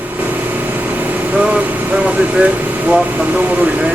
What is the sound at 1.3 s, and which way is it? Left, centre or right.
Vehicle, centre.